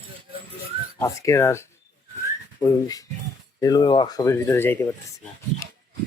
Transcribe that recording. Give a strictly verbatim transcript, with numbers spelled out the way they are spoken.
আজকের আর ওই রেলওয়ে ওয়ার্কশপের ভিতরে যাইতে পারতেছি না।